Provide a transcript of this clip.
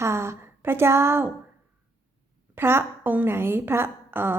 พระเจ้า พระองค์ไหนพระ